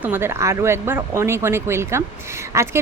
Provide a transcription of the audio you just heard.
তোমাদের আরও একবার অনেক অনেক welcome. আজকে।